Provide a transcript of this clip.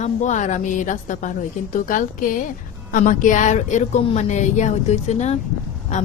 নামবো আর আমি রাস্তা পার হই। কিন্তু কালকে আমাকে আর এরকম মানে ইয়া হইতে হইছে না।